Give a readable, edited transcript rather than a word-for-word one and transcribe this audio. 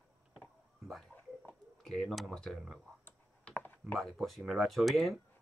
Vale, que no me muestre de nuevo. Vale, pues si me lo ha hecho bien.